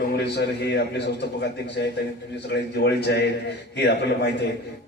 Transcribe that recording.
Dongre sir हे आपले संस्थापक अध्यक्ष आहेत आणि तुमचे सगळे दिवाळीचे आहेत, हे आपल्याला माहित आहे.